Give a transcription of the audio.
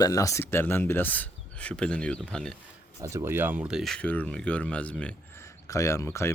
Ben lastiklerden biraz şüpheleniyordum. Hani acaba yağmurda iş görür mü, görmez mi, kayar mı, kaymaz.